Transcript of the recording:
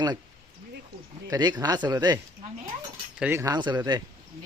ไม่ได้ขุด กระดิกหาเสเลยเด้ มาแล้ว กระดิกหางเสเลยเด้